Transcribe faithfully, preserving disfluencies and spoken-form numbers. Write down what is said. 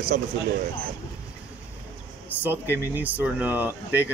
Sa do fillojë? Sot kemi nisur në degën.